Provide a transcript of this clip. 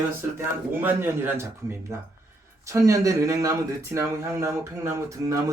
되었을 때 한 5만 년이란 작품입니다. 천년된 은행나무, 느티나무, 향나무, 팽나무, 등나무,